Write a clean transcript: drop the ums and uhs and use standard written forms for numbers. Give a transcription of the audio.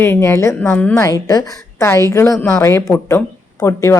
കഴിഞ്ഞാൽ നന്നായിട്ട് തൈകൾ നിറയെ പൊട്ടി.